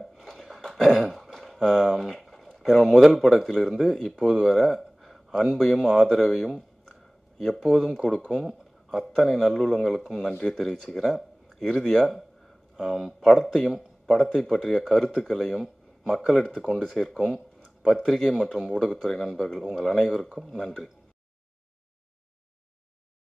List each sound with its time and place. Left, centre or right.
0.0 s speech: centre
16.4 s speech: centre
18.4 s speech: centre